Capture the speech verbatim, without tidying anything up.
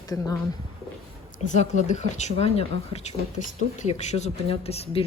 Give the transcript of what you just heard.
На заклади харчування, а харчуватись тут, якщо зупинятись біля.